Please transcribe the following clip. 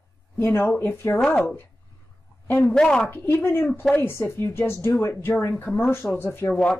You know, if you're out. And walk, even in place if you just do it during commercials if you're